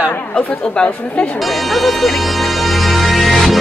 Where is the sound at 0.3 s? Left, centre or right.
Centre.